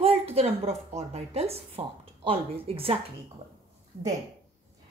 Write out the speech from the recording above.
To the number of orbitals formed, always exactly equal. Then